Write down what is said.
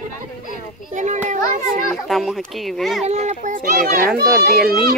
Sí, estamos aquí, ¿ven? Celebrando el Día del Niño.